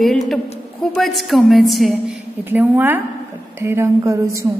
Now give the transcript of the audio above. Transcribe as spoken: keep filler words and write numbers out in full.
Belt ખૂબ જ ગમે છે, એટલે હું આ કથ્થઈ રંગ કરું છું.